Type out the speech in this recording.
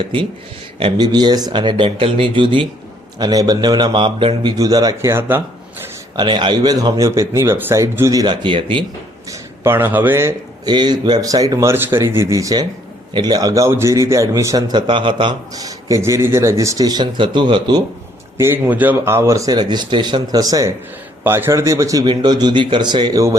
હતી. એમબીબીએસ અને ડેન્ટલની જુદી અને બંનેના માપદંડ બી જુદા રાખ્યા હતા અને આયુર્વેદ હોમિયોપેથની વેબસાઇટ જુદી રાખી હતી. પણ હવે એ વેબસાઇટ મર્જ કરી દીધી છે, એટલે અગાઉ જે રીતે એડમિશન થતા હતા કે જે રીતે રજિસ્ટ્રેશન થતું હતું તે જ મુજબ આ વર્ષે રજિસ્ટ્રેશન થશે. પાછળથી પછી વિન્ડો જુદી કરશે એવું.